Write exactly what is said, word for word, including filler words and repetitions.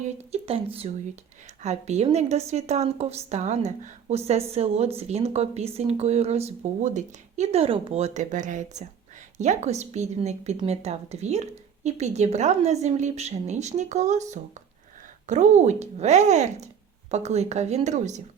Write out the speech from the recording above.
І танцюють. А півник до світанку встане, усе село дзвінко пісенькою розбудить і до роботи береться. Якось півник підмітав двір і підібрав на землі пшеничний колосок. "Круть, верть!" – покликав він друзів.